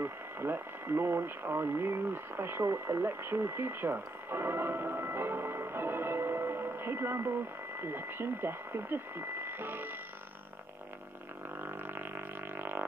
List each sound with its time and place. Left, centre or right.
0.0 s speech: right
11.6 s music: right